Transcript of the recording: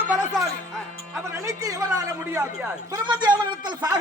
பலசாலி, அவன் அழிக்க எவரால முடியாது. பிரம்மதேவனிடத்தில் சாக.